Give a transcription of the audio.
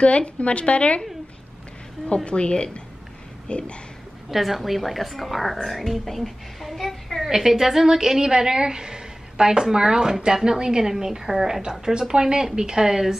Good? You much better? Hopefully it doesn't leave like a scar or anything. If it doesn't look any better by tomorrow, I'm definitely gonna make her a doctor's appointment because